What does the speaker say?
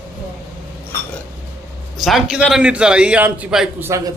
सांग की जरा नीट जरा, ही आमची बायको सांगत.